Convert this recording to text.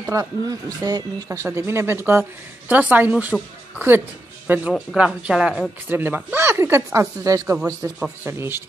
Nu se mișcă așa de bine, pentru că trebuie să ai nu știu cât pentru graficele alea extrem de mari. Da, cred că ați înțeles că voi sunteți profesioniști.